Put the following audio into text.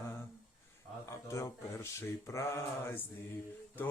А то перший праздник, то.